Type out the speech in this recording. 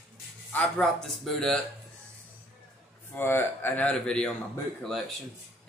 I brought this boot up for another video on my boot collection.